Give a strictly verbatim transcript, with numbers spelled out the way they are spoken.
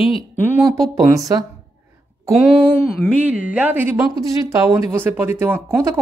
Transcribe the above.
Uma poupança com milhares de banco digital, onde você pode ter uma conta